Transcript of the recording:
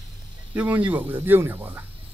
ပြုံးပြုံးကြီးပေါ့ဦးပြုံးနေပါလား။